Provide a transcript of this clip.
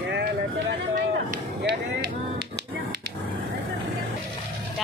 Ya, lato-lato. Ya, Dek.